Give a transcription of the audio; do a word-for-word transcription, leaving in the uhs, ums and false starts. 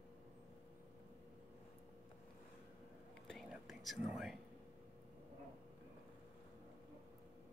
Dang, that thing's in the way.